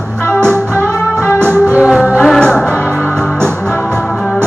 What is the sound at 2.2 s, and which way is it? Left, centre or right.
Music, centre.